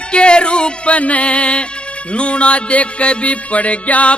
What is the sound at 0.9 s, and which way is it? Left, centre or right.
Music, left.